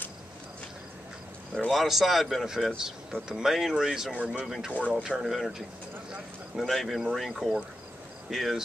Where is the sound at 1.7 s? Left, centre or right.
Centre.